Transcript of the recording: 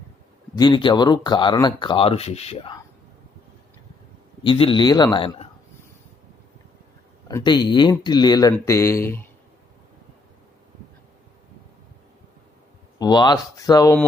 దీనికి ఎవరు కారణం కారు శిష్య. ఇది లీల నాయన. అంటే ఏంటి లీలంటే, వాస్తవము.